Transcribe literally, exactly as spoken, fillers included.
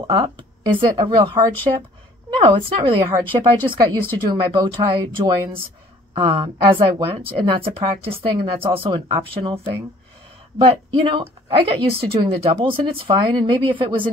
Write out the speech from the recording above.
Up. Is it a real hardship? No, it's not really a hardship. I just got used to doing my bow tie joins um, as I went, and that's a practice thing, and that's also an optional thing. But, you know, I got used to doing the doubles, and it's fine. And maybe if it was an